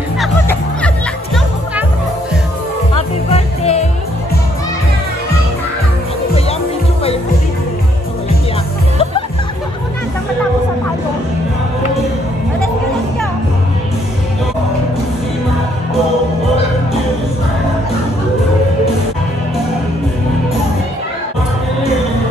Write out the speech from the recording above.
Happy birthday! Ano ba yan? Video ba yan? Walang hiya. Matapos na tayo. Oh, let's go, let's go!